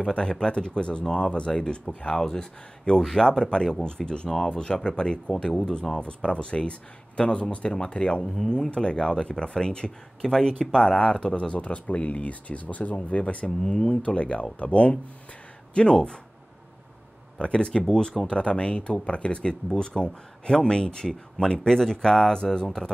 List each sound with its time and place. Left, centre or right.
0.0 s speech: left
13.6 s speech: centre
13.8 s speech: left
17.4 s speech: left